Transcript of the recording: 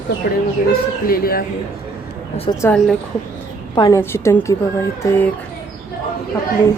कपडे वगैरे सुकलेले आहे. असं चाललंय खूप. पाण्याची टंकी बघा इथं एक आपली.